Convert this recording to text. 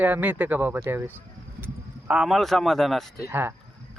मिळतं का बाबा त्यावेळेस? आम्हाला समाधान असते. हा.